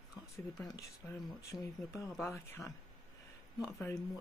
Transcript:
Can't see the branches very much moving about, but I can. Not very much.